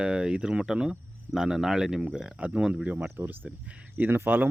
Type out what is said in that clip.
ಇದ್ರ ಮಟನೂ ನಾನು ನಾಳೆ ನಿಮ್ಗೆ ಅದನ್ನೂ ಒಂದು ವಿಡಿಯೋ ಮಾಡಿ ತೋರಿಸ್ತೀನಿ. ಇದನ್ನು ಫಾಲೋ.